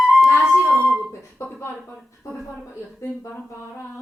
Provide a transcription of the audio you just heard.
라시가 너무 급해. 빠삐 빠리 빠리 빠삐 빠리 빠리 이거 뱀바람 바람.